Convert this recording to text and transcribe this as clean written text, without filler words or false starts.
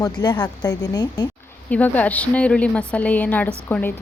ಮೊದಲೇ ಹಾಕ್ತಾಯಿದ್ದೀನಿ. ಇವಾಗ ಅರಿಶಿನ ಈರುಳ್ಳಿ ಮಸಾಲೆ ಏನು ಆಡಿಸ್ಕೊಂಡಿದ್ವಿ.